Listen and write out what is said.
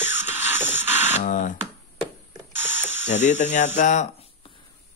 Nah, jadi ternyata.